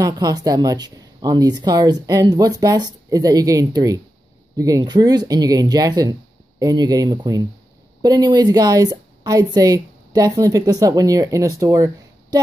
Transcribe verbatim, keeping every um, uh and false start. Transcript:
Not cost that much on these cars. And what's best is that you're getting three. You're getting Cruz, and you're getting Jackson, and you're getting McQueen. But anyways, guys, I'd say definitely pick this up when you're in a store.